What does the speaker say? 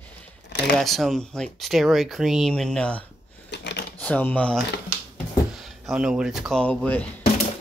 I got some like steroid cream and some I don't know what it's called, but